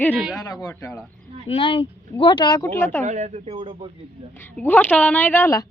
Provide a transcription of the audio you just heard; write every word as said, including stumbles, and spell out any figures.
घरी. झाला घोटाळा. नाही, घोटाळा कुठला तर? घोटाळ्याचं तेवढं बघितलं. घोटाळा नाही झाला.